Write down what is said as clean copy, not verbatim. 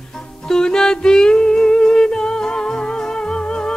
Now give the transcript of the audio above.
تنادينا.